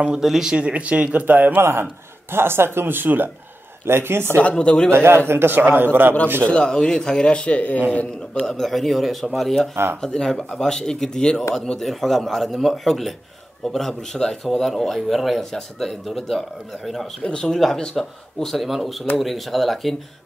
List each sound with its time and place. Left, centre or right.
0.2 s speech: centre
0.6 s speech: right
1.2 s a man's voice: right
1.6 s a man's voice: right
3.8 s a man's voice: right
4.4 s speech: left
4.9 s speech: right
6.4 s speech: centre
8.6 s a man's voice: centre
17.2 s a man's voice: centre